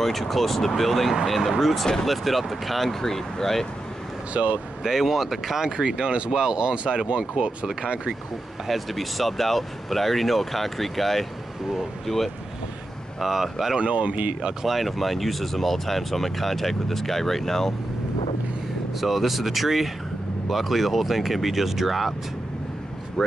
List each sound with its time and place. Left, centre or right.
0.0 s speech: centre
4.3 s speech: right
4.8 s speech: centre
5.7 s speech: centre
8.6 s speech: centre
13.2 s speech: centre
13.7 s speech: right
14.6 s speech: centre
18.9 s speech: centre